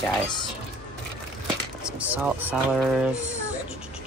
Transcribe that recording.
Guys, got some salt cellars.